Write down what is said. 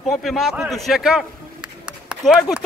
Помпи малко дюшека. Той е готов.